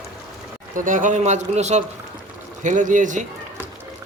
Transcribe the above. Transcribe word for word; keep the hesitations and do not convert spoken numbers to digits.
তো দেখো, আমি মাছগুলো সব ফেলে দিয়েছি।